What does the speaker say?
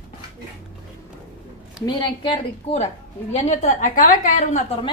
Miren qué ricura. Y viene otra, acaba de caer una tormenta.